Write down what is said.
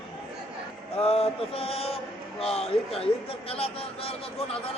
तसं एक एक जर केला तर 2000.